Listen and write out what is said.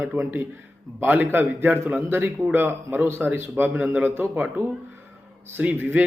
ఉన్నటువంటి బాలికా విద్యార్థులందరికీ కూడా మరోసారి శుభాభినందనలతో పాటు శ్రీ వివేక్.